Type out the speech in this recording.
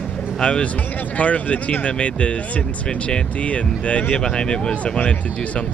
I was part of the team that made the Sit and Spin Shanty, and the idea behind it was I wanted to do something.